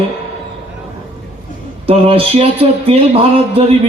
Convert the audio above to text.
तर रशियाचं तेल भारत जरी.